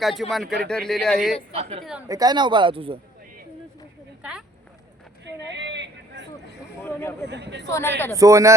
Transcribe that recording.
काची मानकरी ठरलेली आहे. हे काय नाव बाळा तुझं? काय? सोनल कदम. सोनल.